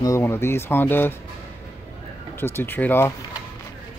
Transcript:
Another one of these Hondas, just to trade off.